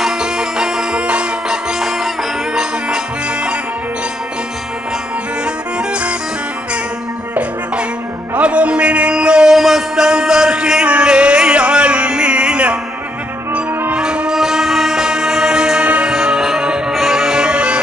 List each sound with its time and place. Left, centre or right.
0.0 s music: centre
5.4 s music: centre
8.4 s a sound: centre
13.9 s music: centre